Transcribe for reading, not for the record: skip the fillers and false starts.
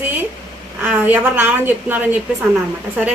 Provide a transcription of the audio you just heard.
ఎవరు రామని చెప్తున్నారని చెప్పేసి అన్నారన్నమాట. సరే.